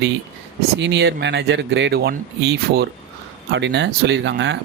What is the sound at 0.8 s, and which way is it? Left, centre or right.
Speech, right.